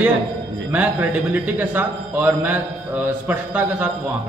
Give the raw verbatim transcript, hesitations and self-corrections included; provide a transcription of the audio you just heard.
मैं क्रेडिबिलिटी के साथ और मैं स्पष्टता के साथ वो आंकड़ा।